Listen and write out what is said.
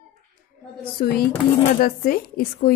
सुई की मदद से इसको।